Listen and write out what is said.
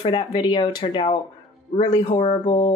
For that video turned out really horrible.